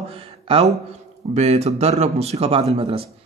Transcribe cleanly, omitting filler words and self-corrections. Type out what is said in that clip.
أو بتتدرب موسيقى بعد المدرسة.